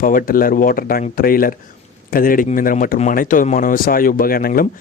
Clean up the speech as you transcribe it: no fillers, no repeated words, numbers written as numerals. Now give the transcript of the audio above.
Power tiller, water tank, trailer, கதிரடி மிந்திரம் மற்றும் அனைத்து விதமான விவசாய உபகரணங்களும்.